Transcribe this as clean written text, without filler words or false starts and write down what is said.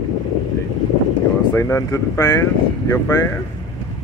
You want to say nothing to the fans? Your fans?